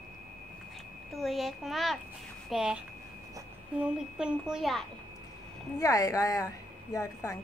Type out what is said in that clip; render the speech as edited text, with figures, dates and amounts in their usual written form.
ตัวเล็กมาก แต่ น้องบิ๊กเป็นผู้ใหญ่ ใหญ่อะไรอ่ะ ยายภาษา